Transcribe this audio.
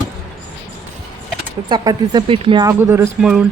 तर चपातीचं पीठ मी अगोदरच मळून.